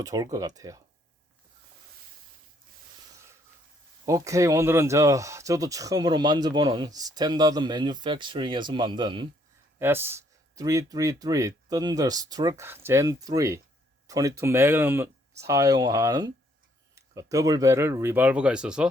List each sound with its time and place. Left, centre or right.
0.0 s speech: centre
4.0 s speech: centre